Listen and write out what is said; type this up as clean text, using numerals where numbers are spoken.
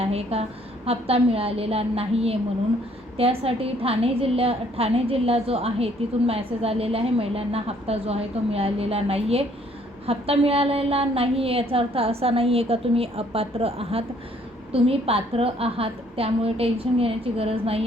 आहे का हप्ता मिळालेला नाही आहे म्हणून. त्यासाठी ठाणे जिल्हा जो आहे तिथून मॅसेज आलेला आहे, महिलांना हप्ता जो आहे तो मिळालेला नाही आहे. हप्ता मिळालेला नाही आहे याचा अर्थ असा नाही आहे का तुम्ही अपात्र आहात, तुम्ही पात्र आहात, त्यामुळे टेन्शन घेण्याची गरज नाही.